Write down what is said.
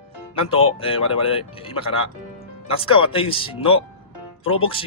なんと、我々今から那須川天心のプロボクシン